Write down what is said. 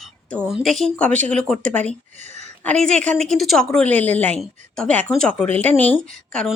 তো দেখি কবে সেগুলো করতে পারি। আর এই যে এখান থেকে কিন্তু চক্র রেলের লাইন, তবে এখন চক্র রেলটা নেই, কারণ।